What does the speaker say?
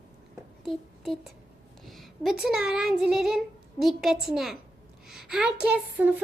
Dit dit. Bütün öğrencilerin dikkatine. Herkes sınıfı.